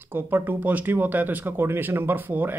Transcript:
Copper 2 positive होता है तो इसका कोऑर्डिनेशन नंबर 4।